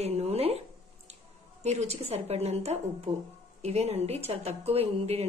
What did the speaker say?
నూనె, మీ రుచికి సరిపడినంత ఉప్పు. ఇవేనండి, చాలా తక్కువ ఇంగ్రీడియంట్స్.